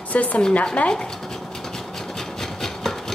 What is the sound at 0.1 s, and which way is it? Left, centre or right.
Speech, left.